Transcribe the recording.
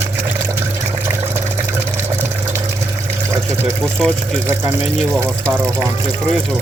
Бачите, кусочки закам'янілого старого антифризу.